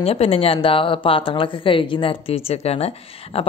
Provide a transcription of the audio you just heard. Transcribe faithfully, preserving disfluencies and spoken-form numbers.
പിന്നെ ഞാൻ എന്താ പാത്രങ്ങളൊക്കെ കഴുകി നിരത്തി വെച്ചേക്കാണ്. അപ്പോൾ.